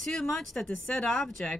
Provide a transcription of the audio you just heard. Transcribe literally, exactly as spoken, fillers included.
Too much that the said object.